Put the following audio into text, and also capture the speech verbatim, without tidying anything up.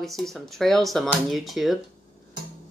We see some trails I'm on YouTube.